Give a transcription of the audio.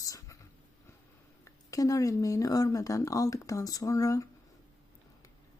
Kenar ilmeğini örmeden aldıktan sonra.